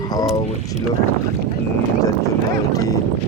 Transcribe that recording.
হাওয়া হচ্ছিল, যার জন্য এটি।